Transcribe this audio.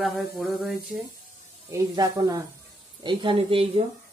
হয়ে পড়ে রয়েছে। এই দেখো না, এইখানেতে এই যে।